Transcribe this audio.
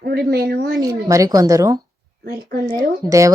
ఉరిమెను అనెను. మరికొందరు మరికొందరు. దేవ.